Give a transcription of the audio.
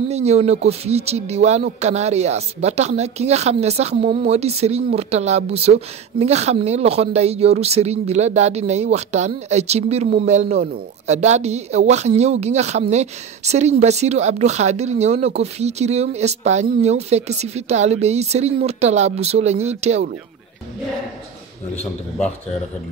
Ne ñëw na ko fii ci diwaanu Canarias, ba tax na ki nga xam ne sax moom moo di Serigne Mourtala Bousso mi nga xam ne loxo nday jooru Serigne bi la, daal di nay waxtaan ci mbir mu mel noonu, daal di wax ñëw gi nga xam ne Serigne Bassirou Abdou Khadir ñëw na ko fii ci réewum Espagne, ñëw fekk si fi taalibe yi. Serigne Mourtala Bousso la ñuy teewlu. Ñoo ngi sant bu baax te rafetlu.